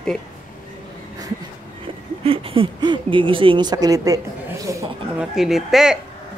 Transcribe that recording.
Gigisingin sa kiliti. Mga kiliti.